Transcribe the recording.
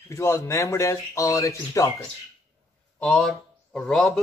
Which was named as R.H. Whittaker or Robert.